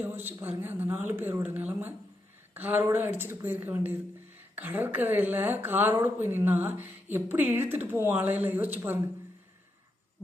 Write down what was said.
யோசிச்சு பாருங்கள், அந்த 4 பேரோட நிலமை. காரோடு அடிச்சுட்டு போயிருக்க வேண்டியது. கடற்கரையில் காரோடு போய் நின்னா எப்படி இழுத்துட்டு போவோம் அலையில், யோசிச்சு பாருங்கள்.